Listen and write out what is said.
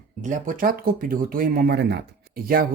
Для початку підготуємо маринад. Я